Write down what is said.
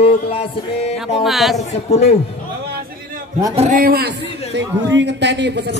Kelas ini nomor 10. Banterne Mas, sing guri ngenteni peserta.